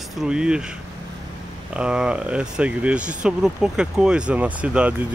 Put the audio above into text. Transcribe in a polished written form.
Destruir essa igreja. E sobrou pouca coisa na cidade de